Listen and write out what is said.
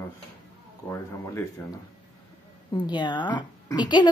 Con esa molestia, ¿no? Ya. ¿Y qué es lo